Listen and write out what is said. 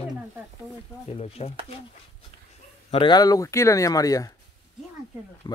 Y lo echa. ¿Nos regala los güisquiles, niña María? Llévanselo.